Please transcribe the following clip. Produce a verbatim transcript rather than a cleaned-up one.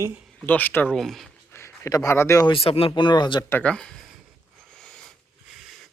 দশটা রুম, এটা ভাড়া দেওয়া হয়েছে আপনার পনেরো হাজার টাকা।